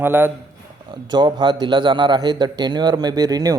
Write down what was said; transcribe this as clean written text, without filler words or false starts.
तुम्हाला जॉब हा दिला जाणार आहे. The tenure may be renew.